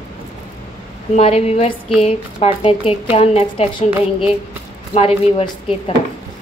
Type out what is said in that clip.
हमारे व्यूअर्स के पार्टनर के क्या नेक्स्ट एक्शन रहेंगे हमारे व्यूअर्स के तरफ।